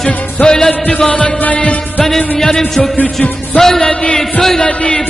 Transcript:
Söyledi bana benim yerim çok küçük. Söyledi söyledi.